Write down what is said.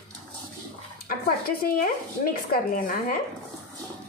आपको अच्छे से ये मिक्स कर लेना है।